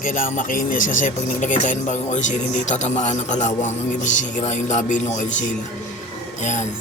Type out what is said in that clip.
Kailangan makinis kasi pag naglagay tayo ng bagong oil seal, hindi tatamaan ng kalawang, hindi masisira yung labi ng oil seal. Ayan.